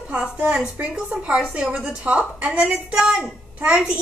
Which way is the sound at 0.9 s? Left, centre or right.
Centre.